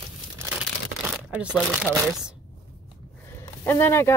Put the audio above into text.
I just love the colors. And then I got